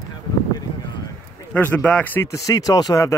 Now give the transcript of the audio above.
There's the back seat. The seats also have that.